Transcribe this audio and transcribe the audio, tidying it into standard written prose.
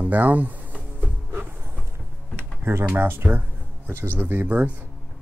Down. Here's our master, which is the V-berth.